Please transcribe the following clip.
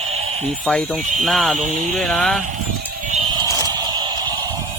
มีไฟตรงหน้าตรงนี้ด้วยนะ